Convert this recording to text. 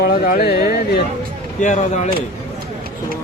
16 जाळे, 13 जाळे.